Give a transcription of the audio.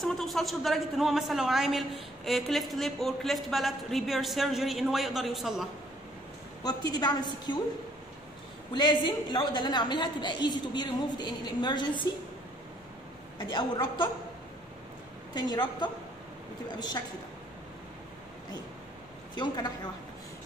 ما توصلش لدرجة ان هو مثلا لو عامل cleft lip or cleft palate repair surgery ان هو يقدر يوصل لها. وابتدي بعمل secure، ولازم العقدة اللي أنا اعملها تبقى easy to be removed in emergency. ادي أول ربطه، تاني ربطه، بتبقى بالشكل ده اهي، فيونكه ناحية واحدة.